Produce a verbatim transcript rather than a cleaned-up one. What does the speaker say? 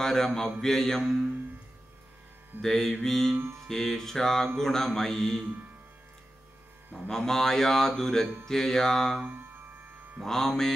പരമവ്യയം. ദൈവീ ഹ്യേഷാ ഗുണമയീ മമ മായാ ദുരത്യയാ. മാമേ.